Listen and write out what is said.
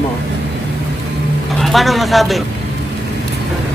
Paano masabi?